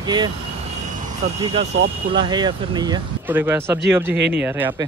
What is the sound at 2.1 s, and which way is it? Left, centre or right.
Speech, centre.